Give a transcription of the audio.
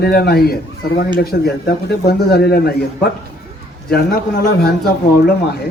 नाही आहेत, सर्वांनी लक्षात घ्या, त्या कुठे बंद झालेल्या नाही आहेत. बट ज्यांना कुणाला व्हॅनचा प्रॉब्लेम आहे.